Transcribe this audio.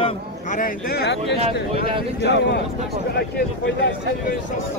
Qarangda.